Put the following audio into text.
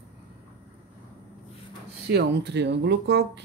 Se é um triângulo qualquer.